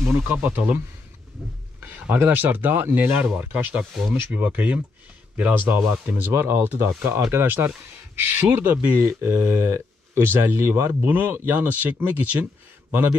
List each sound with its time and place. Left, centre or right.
0.3 s speech: right
1.4 s speech: centre
1.8 s speech: right
5.7 s speech: right